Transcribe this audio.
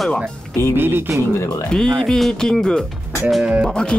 は BB キングでございます。 BB キング、ババキ。